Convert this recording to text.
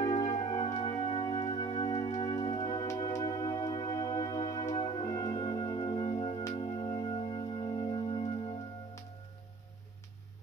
(no speech)